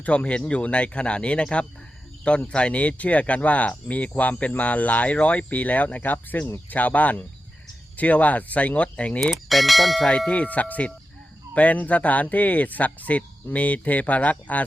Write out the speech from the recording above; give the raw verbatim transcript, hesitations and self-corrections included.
ชมเห็นอยู่ในขณะนี้นะครับ ต้นไทรนี้เชื่อกันว่ามีความเป็นมาหลายร้อยปีแล้วนะครับ ซึ่งชาวบ้าน เชื่อว่าไทรงดแห่งนี้เป็นต้นไทรที่ศักดิ์สิทธิ์ เป็นสถานที่ศักดิ์สิทธิ์มีเทพารักษ์อา